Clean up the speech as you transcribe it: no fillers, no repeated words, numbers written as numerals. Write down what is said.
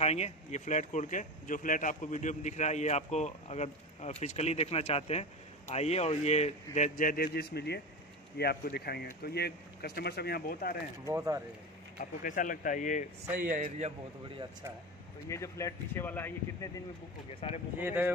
आएंगे ये फ्लैट खोल के, जो फ्लैट आपको वीडियो में दिख रहा है ये आपको अगर फिजिकली देखना चाहते हैं आइए और ये जयदेव जी से मिलिए, ये आपको दिखाएंगे। तो ये कस्टमर सब यहाँ बहुत आ रहे हैं? बहुत आ रहे हैं। आपको कैसा लगता है ये? सही है, एरिया बहुत बढ़िया अच्छा है। तो ये जो फ्लैट पीछे वाला है ये कितने दिन में बुक हो गया? सारे बुक ये तो।